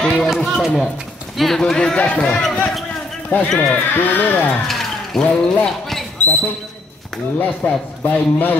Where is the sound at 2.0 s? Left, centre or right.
Left.